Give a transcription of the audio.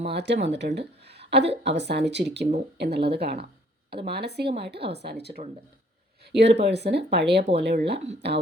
മാറ്റം വന്നിട്ടുണ്ട്. അത് അവസാനിച്ചിരിക്കുന്നു എന്നുള്ളത് കാണാം. അത് മാനസികമായിട്ട് അവസാനിച്ചിട്ടുണ്ട്. ഈ ഒരു പേഴ്സണ് പഴയ പോലെയുള്ള ആ